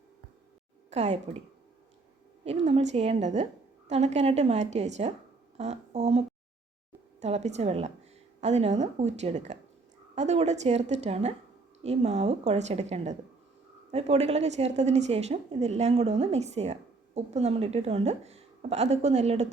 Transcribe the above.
കായപ്പൊടി. ഇനി നമ്മൾ ചെയ്യേണ്ടത് തണുക്കാനായിട്ട് മാറ്റി വെച്ച ആ ഓമ തിളപ്പിച്ച വെള്ളം അതിനൊന്ന് ഊറ്റിയെടുക്കുക. അതുകൂടെ ചേർത്തിട്ടാണ് ഈ മാവ് കുഴച്ചെടുക്കേണ്ടത്. അപ്പോൾ പൊടികളൊക്കെ ചേർത്തതിന് ശേഷം ഇതെല്ലാം കൂടെ ഒന്ന് മിക്സ് ചെയ്യുക. ഉപ്പ് നമ്മൾ ഇട്ടിട്ടുണ്ട്. അപ്പോൾ അതൊക്കെ ഒന്ന് എല്ലായിടത്തും.